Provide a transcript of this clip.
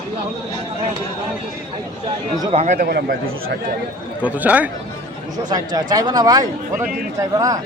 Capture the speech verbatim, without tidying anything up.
দুশো ভাঙাইতে বললাম ভাই, দুশো ষাট টাকা। কত চায়? দুশো ষাট টাকা চাইবে না ভাই, কত জিনিস চাইবে না।